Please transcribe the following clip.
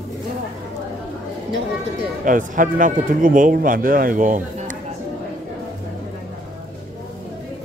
내가 어떻게? 야, 사진 않고 들고 먹어보면 안 되잖아, 이거.